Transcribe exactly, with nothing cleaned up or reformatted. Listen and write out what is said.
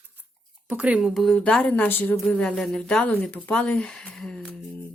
По Криму були удари, наші робили, але не вдало, не попали. Е,